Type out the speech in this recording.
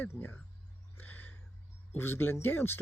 Uwzględniając